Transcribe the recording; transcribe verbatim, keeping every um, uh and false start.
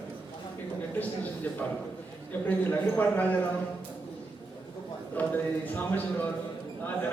మీకు ఒక ఇంట్రెస్టింగ్ విషయం చెప్పాలి. ఎప్పుడైతే లగడపాటి రాజారావు, తర్వాత ఈ సాంబశివరావు.